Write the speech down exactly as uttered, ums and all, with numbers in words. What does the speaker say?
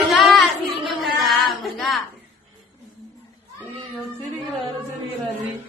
முருகா, சிரிங்க முருகா, முருகா. ஐயோ, சிரிக்கிறாரு சிரிக்கிறாரு.